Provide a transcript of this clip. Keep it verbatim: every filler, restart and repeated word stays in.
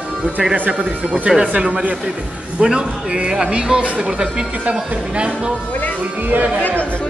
Muchas gracias, Patricio. Muchas gracias, Luz María Estete. Bueno, eh, amigos de Portal Pirque, estamos terminando hoy día la...